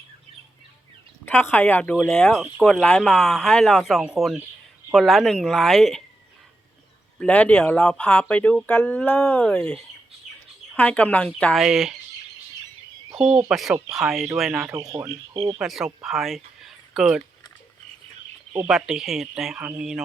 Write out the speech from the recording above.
ถ้าใครอยากดูแล้วกดไลค์มาให้เราสองคน คนละหนึ่งไลค์ และเดี๋ยวเราพาไปดูกันเลย ให้กำลังใจ ผู้ประสบภัยด้วยนะทุกคน ผู้ประสบภัยเกิด อุบัติเหตุในครั้งนี้เนาะ